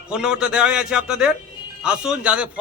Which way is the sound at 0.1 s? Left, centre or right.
Centre.